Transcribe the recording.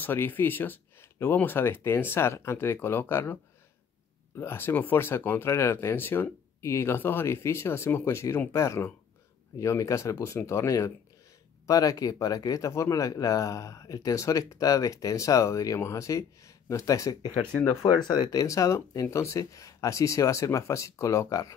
Orificios lo vamos a destensar antes de colocarlo. Hacemos fuerza contraria a la tensión y los dos orificios hacemos coincidir un perno. Yo en mi casa le puse un tornillo. ¿Para qué? Para que de esta forma el tensor está destensado, diríamos así. No está ejerciendo fuerza, destensado. Entonces así se va a hacer más fácil colocarlo.